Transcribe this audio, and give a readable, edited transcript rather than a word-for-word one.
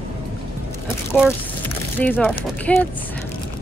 Of course, these are for kids.